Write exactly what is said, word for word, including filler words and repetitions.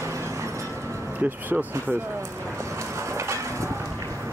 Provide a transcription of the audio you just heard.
Geçmiş olsun teyze.